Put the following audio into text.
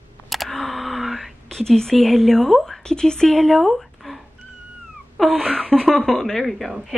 Could you say hello? Could you say hello? Oh, there we go.